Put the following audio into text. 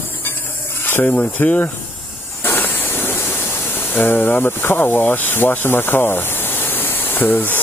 Chainlinked here. And I'm at the car wash, washing my car. Because